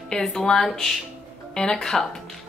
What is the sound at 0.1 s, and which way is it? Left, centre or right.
A woman's voice, centre.